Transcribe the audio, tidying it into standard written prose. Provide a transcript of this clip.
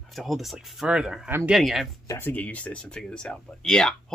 I have to hold this like further. I have to get used to this and figure this out, but yeah.